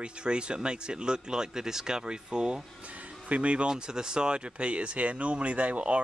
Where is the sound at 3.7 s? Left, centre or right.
Centre.